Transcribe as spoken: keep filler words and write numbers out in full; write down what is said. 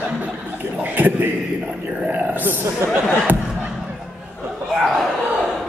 Get all Canadian on your ass. Wow.